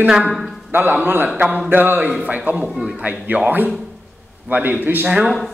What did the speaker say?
Năm, đó là ông nói là trong đời phải có một người thầy giỏi. Và điều thứ sáu.